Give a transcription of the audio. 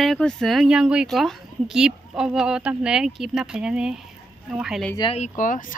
Eko chwng yango iko gift obo tamni gift na phainani. Omo hailaijak iko.